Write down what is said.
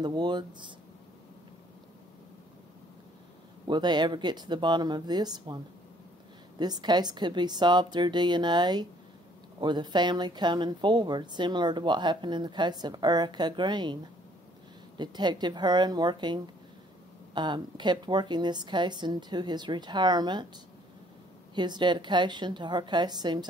The woods. Will they ever get to the bottom of this one? This case could be solved through DNA or the family coming forward, similar to what happened in the case of Erica Green. Detective Hurren kept working this case into his retirement. His dedication to her case seems